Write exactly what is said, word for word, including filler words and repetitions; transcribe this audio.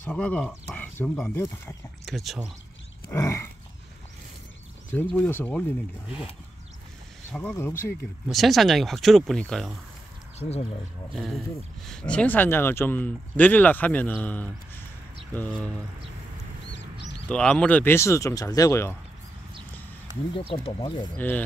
사과가 전부 안 되었다. 그렇죠. 정부에서 올리는 게 아니고 사과가 없으니까 뭐 생산량이 확 줄어보니까요. 생산량이 예. 줄어. 생산량을 좀 늘리려고 하면은 그 또 아무래도 배수도 좀 잘 되고요. 일 조건 또 막아야 돼. 예.